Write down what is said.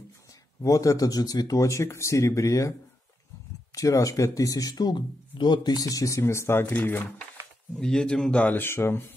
Вот этот же цветочек в серебре. Тираж 5000 штук до 1700 гривен. Едем дальше.